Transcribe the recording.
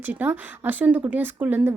வச்சுட்டான். அஸ்வந்த் குட்டியும் ஸ்கூல்லேருந்து.